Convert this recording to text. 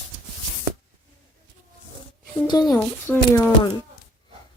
충전이 없으면.